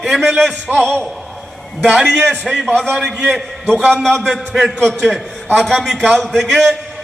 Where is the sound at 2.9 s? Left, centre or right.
Centre.